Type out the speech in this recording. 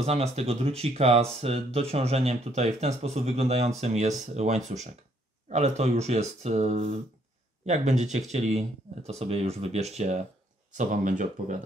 Zamiast tego drucika z dociążeniem tutaj w ten sposób wyglądającym jest łańcuszek. Ale to już jest, jak będziecie chcieli, to sobie już wybierzcie, co Wam będzie odpowiadać.